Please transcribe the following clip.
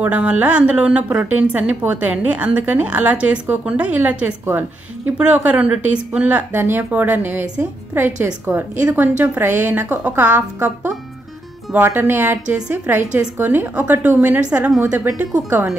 వల్ల అందులో ఉన్న ప్రోటీన్స్ అన్నీ పోతాయండి. అందుకని అలా చేసుకోకుండా ఇలా చేసుకోవాలి. ఇప్పుడు ఒక 2 టీ స్పూన్ల ధనియా పౌడర్ని వేసి ఫ్రై చేసుకోవాలి. ఇది కొంచెం ఫ్రై అయినాక ఒక హాఫ్ కప్పు వాటర్ని యాడ్ చేసి ఫ్రై చేసుకొని ఒక 2 మినిట్స్ అలా మూత పెట్టి కుక్ అవ్వండి.